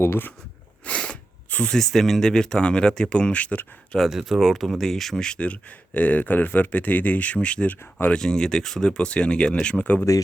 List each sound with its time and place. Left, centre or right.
0.9 s a sound: left
1.7 s speech: centre; by 3.7 s left
4.1 s speech: centre; by 5.5 s left
5.9 s speech: left
7.7 s speech: left
8.1 s speech: centre